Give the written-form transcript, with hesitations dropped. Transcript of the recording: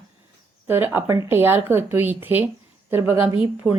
तर आपण तयार करतो इथे. तर बघा, मी फोडणी.